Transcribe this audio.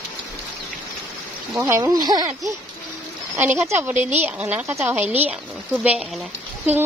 ບໍ່ໃຫ້ມັນມາຕິ. ອັນນີ້ເຂົາເຈົ້າບໍ່ໄດ້ລ້ຽງນະ ເຂົາເຈົ້າໃຫ້ລ້ຽງ ຄືແບ້ນະ ຄື